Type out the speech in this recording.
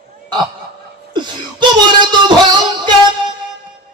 কবরে তো ভয়ঙ্কর।